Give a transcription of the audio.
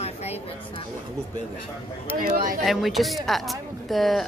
And we're just at the